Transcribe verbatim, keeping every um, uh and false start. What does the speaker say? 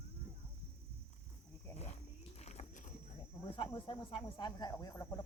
อันนี้พี่อันนี้ มือซ้ายมือซ้ายมือซ้ายมือซ้ายมือซ้ายออกไปคนละคนละ